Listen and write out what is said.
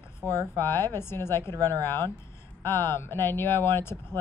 4 or 5, as soon as I could run around. And I knew I wanted to play.